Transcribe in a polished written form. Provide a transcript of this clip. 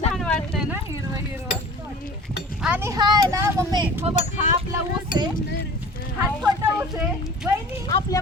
छान वाटतंय ना, हिरवं हिरवं. आणि हा आहे ना मम्मी, हो बघ, हा आपला ऊस आहे, हा छोटा ऊस आहे वहिनी. आपल्या.